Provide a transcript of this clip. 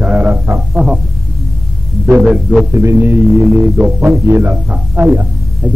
Cayara sa. Bɛɛ bɛ dɔ sɛbɛnnen yelen dɔ papiye la sa. Ayiwa.